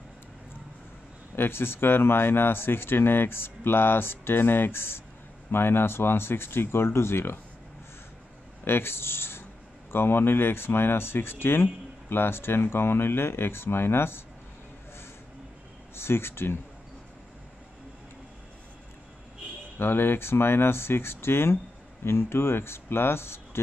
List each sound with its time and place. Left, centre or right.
1.3 s speech: left
8.6 s speech: left
15.9 s speech: left
19.8 s speech: left